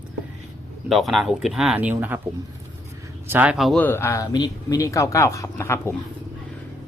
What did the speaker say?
ดอกขนาด 6.5 นิ้วนะครับผม ใช้ power mini 99 ขับนะครับผม